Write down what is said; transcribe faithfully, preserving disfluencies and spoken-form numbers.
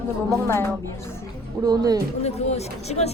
오늘 뭐 먹나요, 미유 씨? 우리 오늘 오늘 그거 직원.